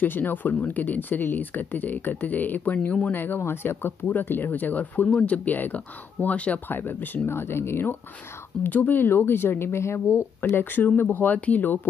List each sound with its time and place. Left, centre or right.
0.0 s speech: left
3.2 s speech: left